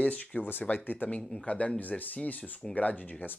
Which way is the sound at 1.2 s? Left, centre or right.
Centre.